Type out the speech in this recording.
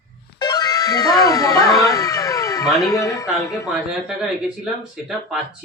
বোবা ও বোবা। আমার মানিব্যাগে কালকে 5000 টাকা রেখেছিলাম, সেটা পাচ্ছি।